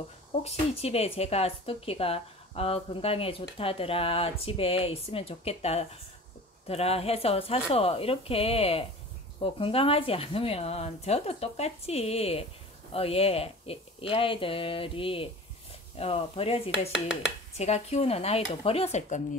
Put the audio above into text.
혹시 집에 제가 스투키가 건강에 좋다더라, 집에 있으면 좋겠다더라 해서 사서 이렇게 뭐 건강하지 않으면 저도 똑같이 이 아이들이 버려지듯이 제가 키우는 아이도 버렸을 겁니다.